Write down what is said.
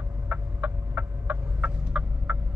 (no speech)